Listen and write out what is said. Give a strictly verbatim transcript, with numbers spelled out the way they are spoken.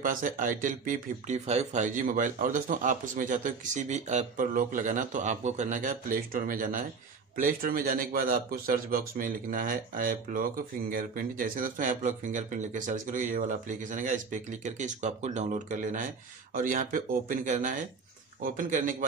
पास है itel P fifty five five G mobile और दोस्तों आप उसमें चाहते हो किसी भी ऐप पर लॉक लगाना तो आपको करना क्या है, प्ले स्टोर में जाना है। प्ले स्टोर में जाने के बाद आपको सर्च बॉक्स में लिखना है app lock fingerprint. जैसे दोस्तों app lock fingerprint लिख के सर्च करोगे ये वाला एप्लीकेशन है, इस पर क्लिक करके इसको आपको डाउनलोड कर लेना है और यहाँ पे ओपन करना है। ओपन करने के बाद।